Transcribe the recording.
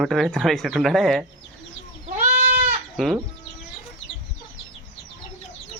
విత్తనాలు వేసినట్టున్నాడే.